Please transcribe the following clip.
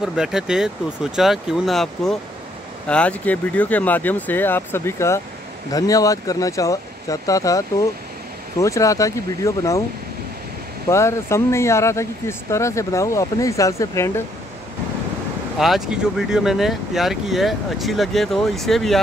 पर बैठे थे तो सोचा क्यों ना आपको आज के वीडियो के माध्यम से आप सभी का धन्यवाद करना चाहता था। तो सोच रहा था कि वीडियो बनाऊं, पर समझ नहीं आ रहा था कि किस तरह से बनाऊं। अपने हिसाब से फ्रेंड आज की जो वीडियो मैंने तैयार की है अच्छी लगे तो इसे भी।